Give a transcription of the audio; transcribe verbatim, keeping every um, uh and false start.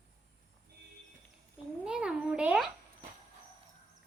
പിന്നെ നമ്മുടെ.